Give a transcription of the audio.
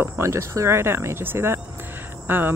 One just flew right at me. Did you see that?